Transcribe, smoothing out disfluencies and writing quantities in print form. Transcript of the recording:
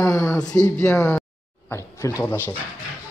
C'est bien. Allez, fais le tour de la chaise.